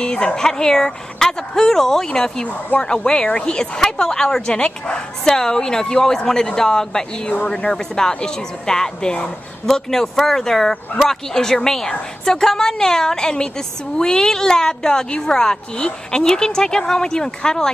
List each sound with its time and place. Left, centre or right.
0.0 s a woman's voice: centre
9.7 s a woman's voice: centre